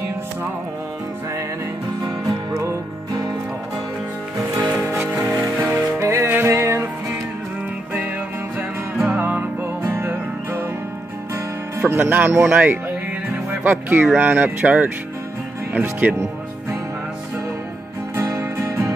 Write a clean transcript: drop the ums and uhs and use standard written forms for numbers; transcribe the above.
Songs and it's broke hearts. Been in a few buildings and a lot of old dirt roads. From the 918. Fuck you, Ryan Upchurch. I'm just kidding.